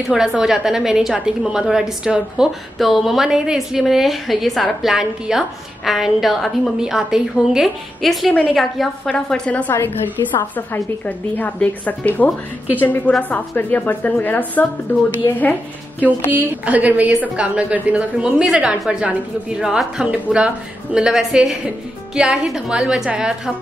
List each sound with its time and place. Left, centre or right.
0.1 s a woman's voice: centre
9.1 s a woman's voice: centre
9.7 s a woman's voice: left
16.3 s a woman's voice: right